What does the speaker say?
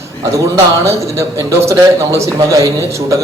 അതുകൊണ്ടാണ് ഇതിന്റെ end of the day നമ്മൾ സിനിമ കഴിഞ്ഞ് ഷൂട്ടൊക്കെ.